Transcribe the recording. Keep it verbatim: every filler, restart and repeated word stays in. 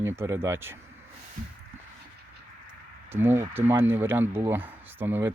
Передачі. Тому оптимальний варіант було встановити.